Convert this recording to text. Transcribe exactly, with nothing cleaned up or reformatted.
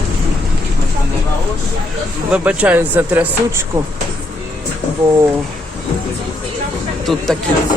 Вибачаюсь за трясучку, бо тут такі.